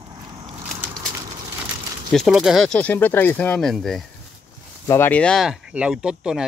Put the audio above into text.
Y esto es lo que se ha hecho siempre tradicionalmente. La variedad, la autóctona